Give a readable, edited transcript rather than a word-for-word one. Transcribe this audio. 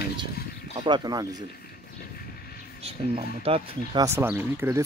Aici. Aproape un an de zile. Și când m-am mutat în casă la mine, credeți